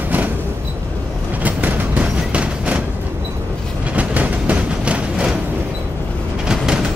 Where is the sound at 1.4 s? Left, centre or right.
Right.